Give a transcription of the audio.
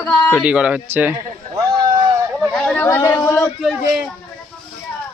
Ready করা হচ্ছে। এখন আমাদের ব্লগ চলছে।